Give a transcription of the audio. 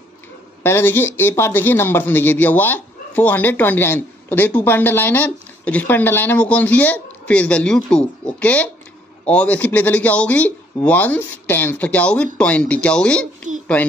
पहले देखिए ए पार्ट देखिए, नंबर देखिए दिया हुआ है 429। तो देखिए 2 पर अंडरलाइन है, तो जिस पर अंडरलाइन है वो कौन सी है, face value 2। Okay, और इसकी प्लेस वैल्यू क्या होगी, वंस टेंस, तो क्या होगी 20, क्या होगी 20।